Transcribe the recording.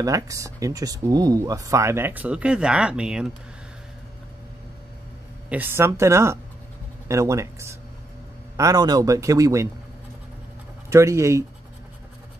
5X. Interest. Ooh, a 5X. Look at that, man. There's something up. And a 1X. I don't know, but can we win? 38.